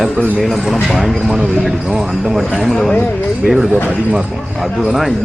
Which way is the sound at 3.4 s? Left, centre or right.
Centre.